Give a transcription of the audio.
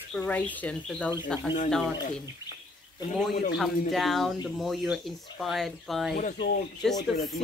Inspiration for those that are starting. The more you come down, the more you're inspired by just the